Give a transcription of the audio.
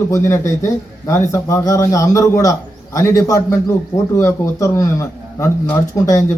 పొందినట్టయితే దాని ప్రకారంగా అందరూ కూడా అన్ని డిపార్ట్మెంట్లు కోర్టు యొక్క ఉత్తర్వులను నడుచుకుంటాయని చెప్పి.